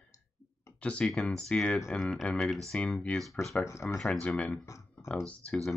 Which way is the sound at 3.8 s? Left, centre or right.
Left.